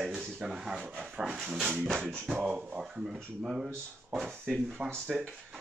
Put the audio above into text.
This is going to have a fraction of the usage of our commercial mowers. Quite thin plastic.